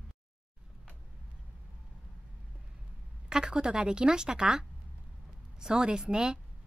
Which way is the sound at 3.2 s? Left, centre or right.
Centre.